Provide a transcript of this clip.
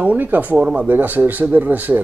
La única forma de hacerse de reserva.